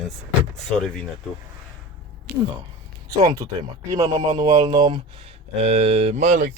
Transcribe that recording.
Więc sorry Winnetou. No, co on tutaj ma? Klimę ma manualną, ma